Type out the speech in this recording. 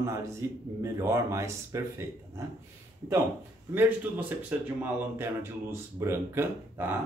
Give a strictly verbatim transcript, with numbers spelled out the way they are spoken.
Análise melhor, mais perfeita, né? Então, primeiro de tudo, você precisa de uma lanterna de luz branca, tá?